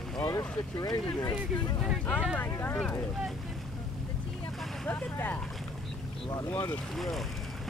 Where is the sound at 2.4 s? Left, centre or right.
Left.